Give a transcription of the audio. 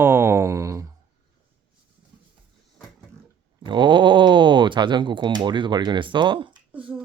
오, 자전거 곰 머리도 발견했어?